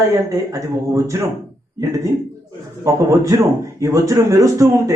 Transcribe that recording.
అంటే అది ఒక వజ్రం. ఏంటిది? ఒక వజ్రం. ఈ వజ్రం మెరుస్తూ ఉంటే.